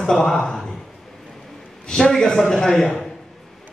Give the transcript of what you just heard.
Kastaba ha ahaadee, shayga saddexeeya.